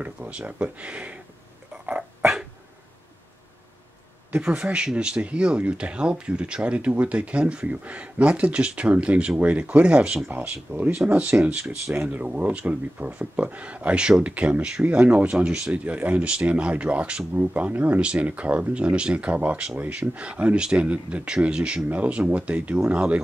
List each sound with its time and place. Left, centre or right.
0.0 s speech: right
1.7 s a sound: centre
4.3 s speech: centre